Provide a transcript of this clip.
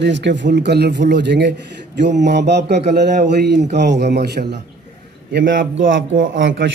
इसके full colourful हो जाएंगे। जो माँ बाप का कलर है वही इनका होगा माशाल्लाह। ये मैं आपको आँख का।